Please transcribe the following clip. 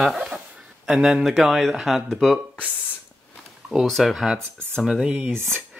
And then the guy that had the books also had some of these.